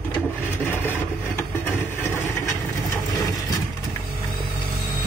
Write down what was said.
(no speech)